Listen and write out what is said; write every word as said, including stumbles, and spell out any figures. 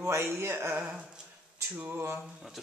Way uh, to.